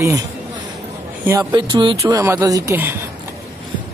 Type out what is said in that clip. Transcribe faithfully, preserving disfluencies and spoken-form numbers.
यहाँ पे चूहे चूहे माता जी के।